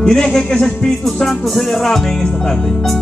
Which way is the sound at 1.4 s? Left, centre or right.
Centre.